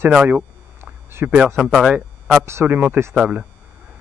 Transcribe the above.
Scénario. Super, ça me paraît absolument testable.